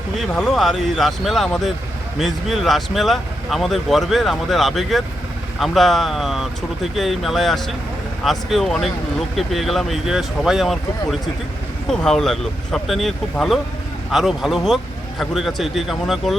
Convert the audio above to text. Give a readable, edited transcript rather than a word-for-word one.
খুবই ভালো। আর এই রাসমেলা আমাদের মেজবিল রাসমেলা আমাদের গর্বের, আমাদের আবেগের। আমরা ছোট থেকে এই মেলায় আসি। আজকেও অনেক লোককে পেয়ে গেলাম এই জায়গায়, সবাই আমার খুব পরিচিতি, খুব ভালো লাগলো। সবটা নিয়ে খুব ভালো, আরও ভালো হোক, ঠাকুরের কাছে এটাই কামনা করলাম।